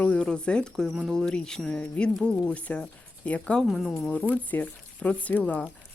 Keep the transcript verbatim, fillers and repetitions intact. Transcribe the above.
Розеткою минулорічною відбулося, яка в минулому році процвіла.